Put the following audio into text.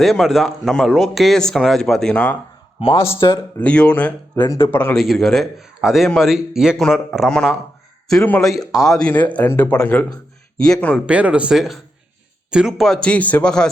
அதே மாதிரி தான் நம்ம லோகேஷ் கனகராஜ் பார்த்தீங்கன்னா மாஸ்டர், லியோன்னு 2 படங்கள் இயக்கியிருக்காரு. அதே மாதிரி இயக்குனர் ரமணா திருமலை ஆதின்னு 2 படங்கள், இயக்குனர் பேரரசு திருப்பாச்சி சிவகாசி.